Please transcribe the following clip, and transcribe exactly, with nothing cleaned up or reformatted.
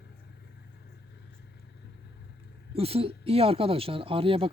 Isı iyi arkadaşlar. Arıya bak.